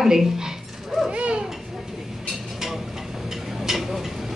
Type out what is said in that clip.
Gravity.